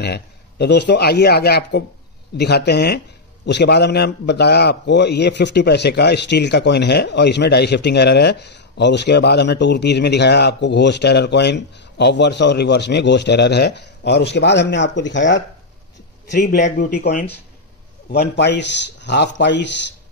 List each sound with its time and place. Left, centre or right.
0.0 s a man's voice: left